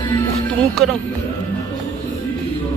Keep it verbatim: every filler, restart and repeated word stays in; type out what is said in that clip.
Uh, tu muka dong.